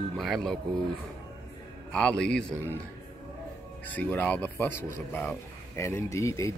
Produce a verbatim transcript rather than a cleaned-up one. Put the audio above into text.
My local Ollie's and see what all the fuss was about. And indeed, they